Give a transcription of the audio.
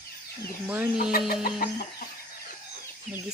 Good morning.